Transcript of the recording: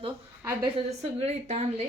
अभ्यासाचं सगळं इथं आणलंय.